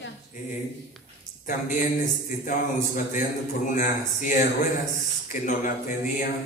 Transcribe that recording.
También estábamos batallando por una silla de ruedas que nos la pedían.